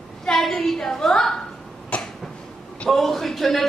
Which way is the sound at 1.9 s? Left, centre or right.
Left.